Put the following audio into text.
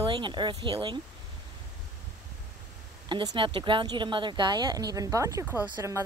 And earth healing. And this may help to ground you to Mother Gaia and even bond you closer to Mother.